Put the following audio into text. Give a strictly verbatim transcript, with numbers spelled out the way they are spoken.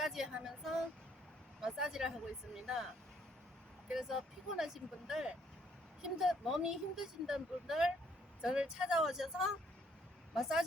마사지 하면서 마사지를 하고 있습니다. 그래서 피곤하신 분들, 힘들, 몸이 힘드신 분들 저를 찾아오셔서 마사지.